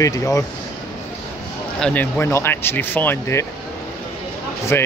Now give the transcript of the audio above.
Video, and then when I actually find it, then.